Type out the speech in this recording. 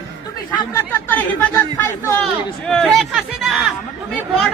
তুমি শাপলা চত্বরে হেফাজত পাইছো। শেখ হাসিনা, তুমি।